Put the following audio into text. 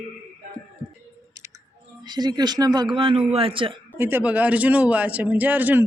श्रीकृष्ण भगवान उवाच. इथे बघा, अर्जुन उवाच म्हणजे अर्जुन.